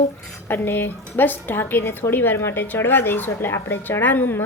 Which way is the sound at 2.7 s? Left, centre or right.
Left.